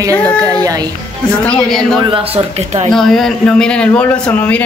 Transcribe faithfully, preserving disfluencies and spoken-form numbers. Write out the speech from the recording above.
Miren lo que hay ahí. No Nos estamos miren el viendo. Bulbasaur que está ahí. No, no miren el Bulbasaur, no miren.